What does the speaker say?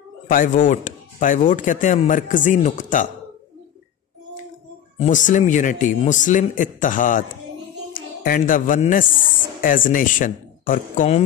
Pivot, pivot कहते हैं मरकज़ी नुक्ता। Muslim unity, Muslim Ittehad, and the oneness as nation, और कौम।